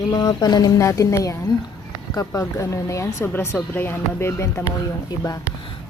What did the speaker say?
Yung mga pananim natin na yan, kapag ano na yan, sobra-sobra yan, mabebenta mo yung iba.